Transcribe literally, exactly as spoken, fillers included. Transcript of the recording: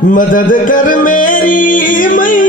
मदद कर मेरी।